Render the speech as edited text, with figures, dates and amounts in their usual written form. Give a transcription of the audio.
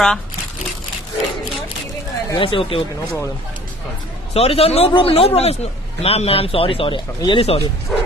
Yes, okay, no problem. Sorry, sir, no problem, no problem. Ma'am, sorry, sorry, really sorry.